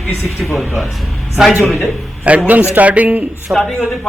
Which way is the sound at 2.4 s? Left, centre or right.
Right.